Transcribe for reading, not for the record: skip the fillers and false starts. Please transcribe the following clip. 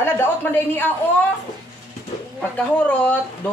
Ala, daot man day niya oh. Pagkahurot.